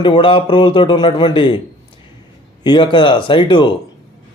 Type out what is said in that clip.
ఉడా approval తోటి ఉన్నటువంటి ఈ యొక్క సైటు.